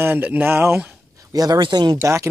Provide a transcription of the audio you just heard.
And now we have everything back in.